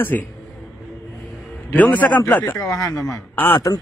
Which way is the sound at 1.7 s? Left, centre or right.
Left.